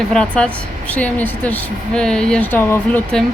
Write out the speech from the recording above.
Wracać. Przyjemnie się też wyjeżdżało w lutym.